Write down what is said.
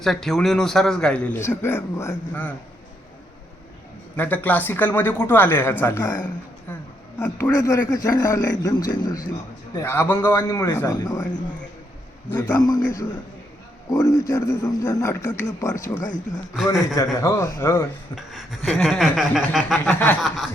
ठेवणीनुसारच गायलेले आहेत. सगळ्या. नाही तर क्लासिकलमध्ये कुठून आले ह्या चाली? काय आणि पुढे तरी कशाने आले भीमसेन जोशी? ते अभंगवाणीमुळे आले. अभंगवाणीमुळे. लता मंगेशकर कोण विचारतं तुमच्या नाटकातलं पार्श्वगायिका? कोण विचारलं? हो हो.